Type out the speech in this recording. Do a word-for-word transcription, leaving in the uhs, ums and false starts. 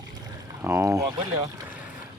อ๋อ ออกเบิดเลยเหรอ